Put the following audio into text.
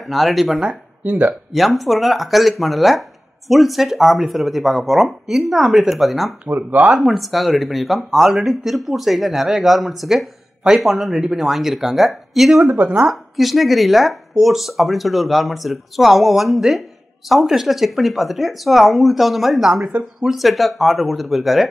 நான் ரெடி பண்ண இந்த M400 acrylic மாடலில் full set amplifier பற்றி பார்க்க போகிறோம். இந்த ஆம்பிளிஃபயர் பார்த்தீங்கன்னா ஒரு கார்மெண்ட்ஸ்க்காக ரெடி பண்ணியிருக்கோம். ஆல்ரெடி திருப்பூர் சைடில் நிறைய கார்மெண்ட்ஸுக்கு 5.1 ரெடி பண்ணி வாங்கியிருக்காங்க. இது வந்து பார்த்தீங்கன்னா கிருஷ்ணகிரியில் போர்ட்ஸ் அப்படின்னு சொல்லிட்டு ஒரு கார்மெண்ட்ஸ் இருக்குது. ஸோ அவங்க வந்து சவுண்ட் டெஸ்ட்டில் செக் பண்ணி பார்த்துட்டு ஸோ அவங்களுக்கு தகுந்த மாதிரி இந்த ஆம்பிளிஃபயர் ஃபுல் செட்டாக ஆர்டர் கொடுத்துட்டு போயிருக்காரு.